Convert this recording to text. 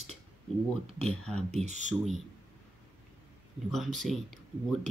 What they have been sowing. You know what I'm saying? What